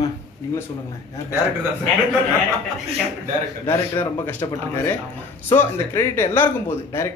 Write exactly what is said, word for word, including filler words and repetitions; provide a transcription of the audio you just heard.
நீங்களே சொல்லுங்களேன், யார் டேரக்டர் தான் sir. Director. Director தான் ரொம்ப கஷ்டப்பட்டிருக்காரு. ஸோ இந்த கிரெடிட் எல்லாருக்கும் போகுது. டைரக்டர்.